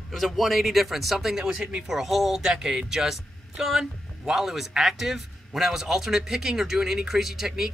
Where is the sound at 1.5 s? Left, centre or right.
Right.